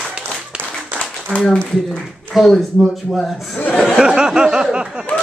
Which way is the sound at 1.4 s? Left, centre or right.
Centre.